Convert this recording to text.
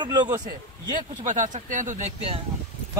लोगों से, ये कुछ बता सकते हैं तो देखते हैं हम।